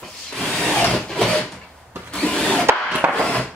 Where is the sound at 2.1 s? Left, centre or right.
Centre.